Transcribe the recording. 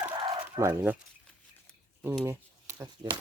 ใหม่เนาะ นี่ไหม เดี๋ยว